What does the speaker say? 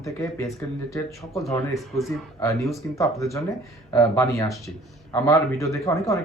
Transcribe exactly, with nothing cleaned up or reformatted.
থেকে pay scale related সকল ধরনের এক্সক্লুসিভ নিউজ কিন্তু আপনাদের জন্য বানিয়ে আসছি। আমার ভিডিও দেখে অনেকে অনেক।